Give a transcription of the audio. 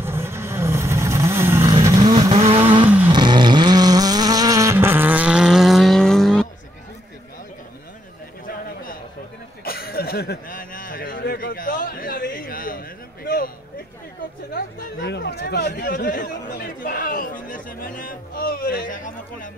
Me contó la de Indio. No, es que el coche no está en problema, tío. Un fin de semana, ¡hombre! Sacamos con la.